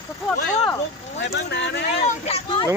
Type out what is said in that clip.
โคตรพ่อ ให้เบิ่งหน้าแน่